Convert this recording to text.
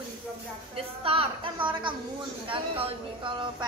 The star kan mereka moon kan kalau.